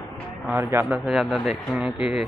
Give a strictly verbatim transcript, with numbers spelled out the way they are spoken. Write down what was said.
और ज़्यादा से ज़्यादा देखेंगे कि।